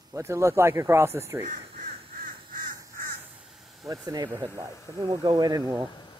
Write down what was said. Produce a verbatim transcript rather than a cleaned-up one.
What's it look like across the street? What's the neighborhood like? And then we'll go in and we'll